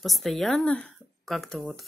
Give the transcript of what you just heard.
Постоянно как-то вот.